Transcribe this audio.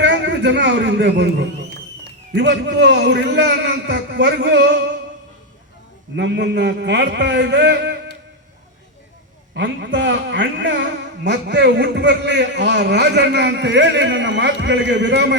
ಜನ ಅವ್ರ ಹಿಂದೆ ಬಂದ್ರು. ಇವತ್ತು ಅವರಿಲ್ಲ ಅನ್ನಂತ ಕೊರಗು ನಮ್ಮನ್ನ ಕಾಡ್ತಾ ಇದೆ. ಅಂತ ಅಣ್ಣ ಮತ್ತೆ ಹುಟ್ಟು ಬರ್ಲಿ ಆ ರಾಜಣ್ಣ ಅಂತ ಹೇಳಿ ನನ್ನ ಮಾತುಗಳಿಗೆ ವಿರಾಮ.